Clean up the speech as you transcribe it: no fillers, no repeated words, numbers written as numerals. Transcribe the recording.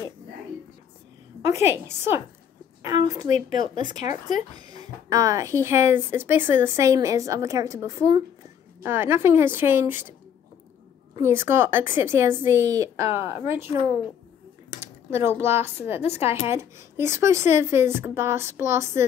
Okay, so after we've built this character, it's basically the same as the other character before. Nothing has changed. He's got, except he has the original little blaster that this guy had. He's supposed to have his blaster.